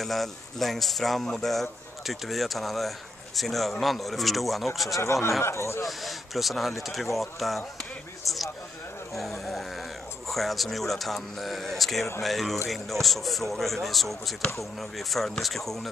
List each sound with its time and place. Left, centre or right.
0.0 s speech: centre
5.0 s speech: left
5.9 s speech: centre
8.3 s a sound: centre
9.1 s speech: centre